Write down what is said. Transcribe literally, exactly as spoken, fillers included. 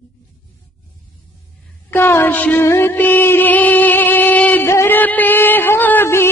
काश तेरे दर पे।